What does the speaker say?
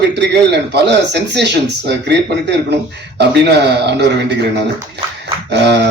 வெற்றிகள் அண்ட் பல sensations create பண்ணிட்டே இருக்கணும் அப்படின்னு ஆண்டவரை வேண்டிக்கிறேன் நான்.